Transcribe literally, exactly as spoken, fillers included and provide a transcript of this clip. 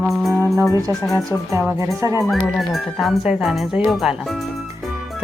मग नवरीच्या सगळ्या चुलत्या वगैरे सगळ्यांना बोलावलं होतं, तर आमचाही जाण्याचा योग आला.